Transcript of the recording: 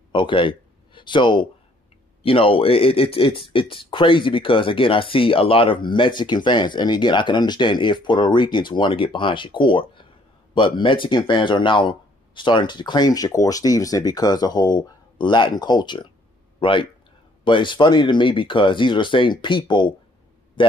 Okay. So, you know, it's crazy because, again, I see a lot of Mexican fans. And again, I can understand if Puerto Ricans want to get behind Shakur, but Mexican fans are now starting to claim Shakur Stevenson because the whole Latin culture, right? But it's funny to me because these are the same people that